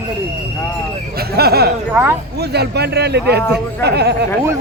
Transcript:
हा? ऊस पाणी राहिले ते. ऊस.